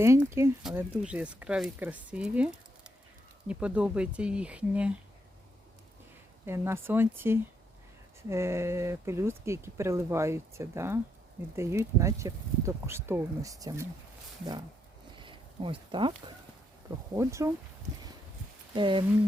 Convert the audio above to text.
Маленькі, але дуже яскраві, красиві. Мені подобається їхнє на сонці пелюстки, які переливаються, да? Віддають начебто коштовностями. Да. Ось так проходжу.